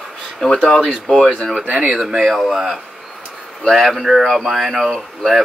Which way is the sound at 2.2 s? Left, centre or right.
Centre.